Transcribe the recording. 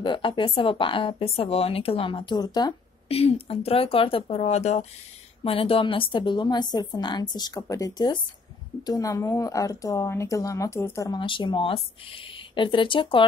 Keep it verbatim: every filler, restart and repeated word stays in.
Apie savo, apie savo nekilnojamą turtą. Antroji korta parodo, mane domina stabilumas ir finansiška padėtis tų namų ar to nekilnojamo turto ar mano šeimos. Ir trečia korta.